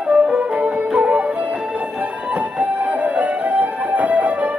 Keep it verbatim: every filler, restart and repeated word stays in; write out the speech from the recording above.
(no speech)